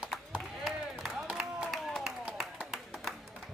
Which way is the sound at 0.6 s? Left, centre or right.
Centre.